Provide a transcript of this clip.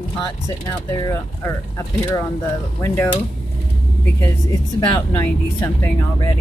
Hot sitting out there or up here on the window because it's about 90 something already.